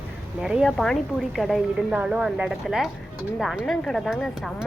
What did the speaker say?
நிறையா பானிபூரி கடை இருந்தாலும் அந்த இடத்துல இந்த அண்ணன் கடை தாங்க செம்ம.